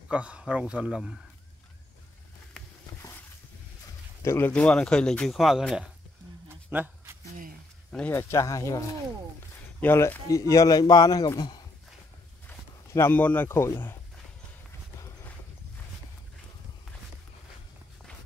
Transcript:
កោះរងសន្លឹមទឹកលើកទី1នឹងឃើញលេងជឺខ្មៅហ្នឹងណានេះអាចាស់ហើយយកលេងបានណាក៏ឆ្នាំមុនឲ្យខូច។